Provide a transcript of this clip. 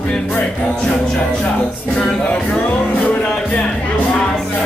And break. Cha cha cha. Turn the girl, do it again.